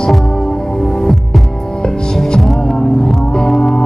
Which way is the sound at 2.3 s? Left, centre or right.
Centre.